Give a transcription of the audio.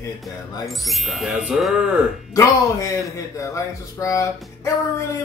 Hit that like and subscribe. Yes, sir. Go ahead and hit that like and subscribe. And we really